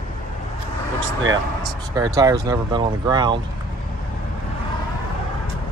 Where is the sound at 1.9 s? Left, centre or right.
Centre.